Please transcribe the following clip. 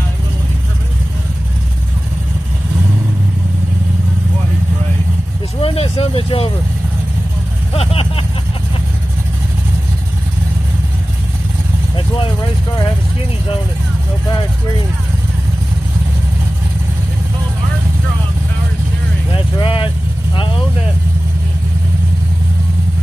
Little increments. Boy, he's great. Just run that sumbitch over. That's why the race car have a skinnies on it. No power steering. It's called Armstrong Power Steering. That's right. I own that.